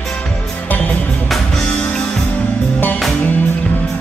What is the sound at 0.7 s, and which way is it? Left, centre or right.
Music, left.